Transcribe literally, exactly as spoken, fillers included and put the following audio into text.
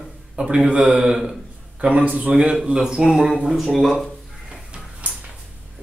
அப்படிங்கிறத கமெண்ட்ஸில் சொல்லுங்கள். இல்லை ஃபோன் மூலம் கூட சொல்லலாம்.